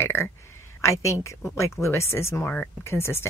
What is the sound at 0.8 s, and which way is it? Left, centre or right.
Speech, left.